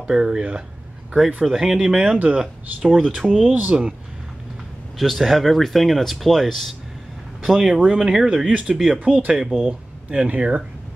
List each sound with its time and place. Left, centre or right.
0.0 s speech: centre
1.4 s speech: centre
3.7 s speech: centre
4.9 s speech: centre; by 10.6 s right